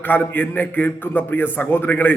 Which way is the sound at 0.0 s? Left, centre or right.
Left.